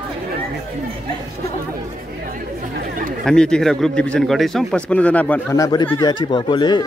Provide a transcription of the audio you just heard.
हामी यतिखेर group division गर्दैछौँ। 55 जना भन्दा बढी विद्यार्थी भएकोले।